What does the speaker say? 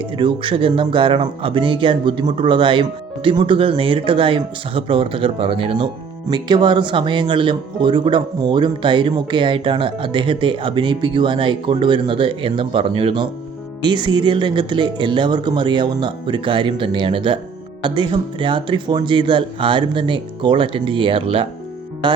രൂക്ഷഗന്ധം കാരണം അഭിനയിക്കാൻ ബുദ്ധിമുട്ടുള്ളതായും ബുദ്ധിമുട്ടുകൾ നേരിട്ടതായും സഹപ്രവർത്തകർ പറഞ്ഞിരുന്നു. മിക്കവാറും സമയങ്ങളിലും ഒരു കുടം മോരും തൈരുമൊക്കെയായിട്ടാണ് അദ്ദേഹത്തെ അഭിനയിപ്പിക്കുവാനായി കൊണ്ടുവരുന്നത് എന്നും പറഞ്ഞിരുന്നു. ഈ സീരിയൽ രംഗത്തിലെ എല്ലാവർക്കും അറിയാവുന്ന ഒരു കാര്യം തന്നെയാണിത്. അദ്ദേഹം രാത്രി ഫോൺ ചെയ്താൽ ആരും തന്നെ കോൾ അറ്റൻഡ് ചെയ്യാറില്ല.